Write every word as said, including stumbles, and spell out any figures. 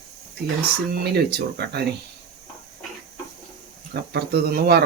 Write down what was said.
തീ സിമ്മിൽ വെച്ച് കൊടുക്കാം കേട്ടോ. ഇനി അപ്പുറത്ത് ഇതൊന്ന് വറ.